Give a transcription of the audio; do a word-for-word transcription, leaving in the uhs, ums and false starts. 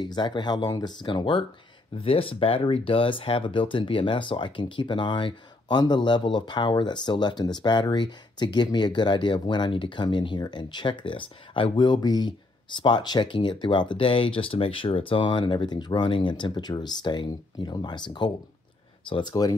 Exactly how long this is gonna work. This battery does have a built-in B M S, so I can keep an eye on the level of power that's still left in this battery to give me a good idea of when I need to come in here and check this. I will be spot checking it throughout the day just to make sure it's on and everything's running and temperature is staying, you know, nice and cold. So let's go ahead and